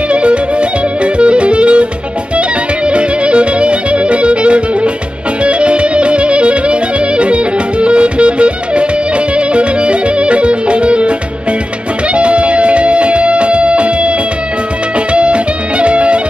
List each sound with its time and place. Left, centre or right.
0.1 s music: right
15.1 s music: right